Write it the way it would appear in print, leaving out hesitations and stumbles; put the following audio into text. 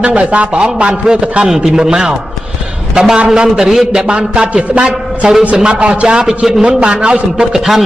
នឹងដោយសារព្រះអង្គបានធ្វើកឋិនពីមុនមក។ ប្របាទនន្ទរាជដែលបានកើតជាស្ដេចសោយរាជសម្បត្តិអស្ចារ្យពីជាតិមុនបានឲ្យសម្ពុតកឋិន។